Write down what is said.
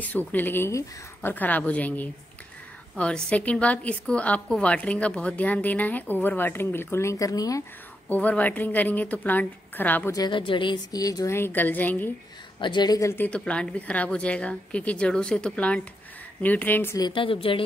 सूखने लगेंगी और ख़राब हो जाएंगी। और सेकंड बात, इसको आपको वाटरिंग का बहुत ध्यान देना है, ओवर वाटरिंग बिल्कुल नहीं करनी है। ओवर वाटरिंग करेंगे तो प्लांट ख़राब हो जाएगा, जड़ें इसकी ये जो है ये गल जाएंगी और जड़ें गलती तो प्लांट भी ख़राब हो जाएगा, क्योंकि जड़ों से तो प्लांट न्यूट्रिएंट्स लेता है। जब जड़ें